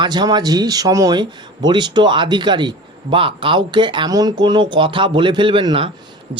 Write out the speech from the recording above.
মাঝামাঝি সময় বরিষ্ঠ আধিকারিক বা কাউকে এমন কোনো কথা বলে ফেলবেন না।